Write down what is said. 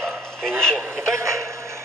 Ендеше, итак.